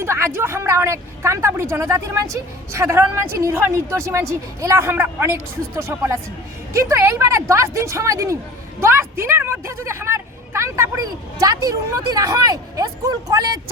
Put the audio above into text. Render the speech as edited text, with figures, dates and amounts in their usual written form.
কিন্তু আজও আমরা অনেক কামতাপুরী জনজাতির মানছি, সাধারণ মানছি, নিরীহ নির্দোষী মানছি, এলাও আমরা অনেক সুস্থ সফল আছি। কিন্তু এইবারে 10 দিন সময় দিনি, 10 দিনের মধ্যে যদি আমার কামতাপুরী জাতির উন্নতি না হয়, স্কুল কলেজ।